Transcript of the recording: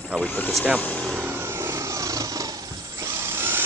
How we put this down.